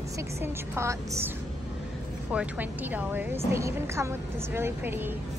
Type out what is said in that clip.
6-inch pots for $20. They even come with this really pretty